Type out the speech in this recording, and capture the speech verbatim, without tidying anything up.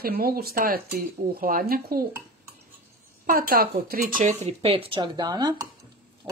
Mogu stajati u hladnjaku pa tako tri, četiri, pet čak dana.